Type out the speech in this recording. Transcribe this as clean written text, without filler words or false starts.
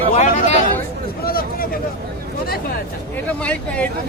এটা মাইক।